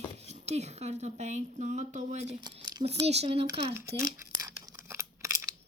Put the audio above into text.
Tych kart opening, no to będzie mocniejsze będą karty.